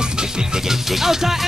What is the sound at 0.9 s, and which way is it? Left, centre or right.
Music, centre.